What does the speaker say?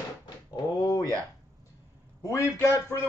Oh, yeah. We've got for the